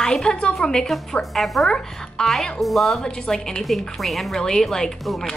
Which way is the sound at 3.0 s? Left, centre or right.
Centre.